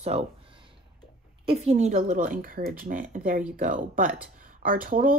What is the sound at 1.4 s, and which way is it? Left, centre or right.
Speech, right.